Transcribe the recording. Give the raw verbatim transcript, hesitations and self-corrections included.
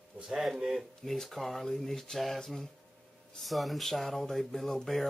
What's happening? Niece Carly, niece Jasmine, son him Shadow, they little bear.